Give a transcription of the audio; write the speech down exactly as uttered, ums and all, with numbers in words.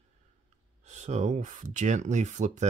So gently flip that.